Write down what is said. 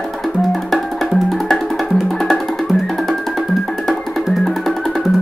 (no speech)